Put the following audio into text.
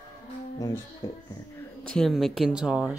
Let me just put Tim McIntosh.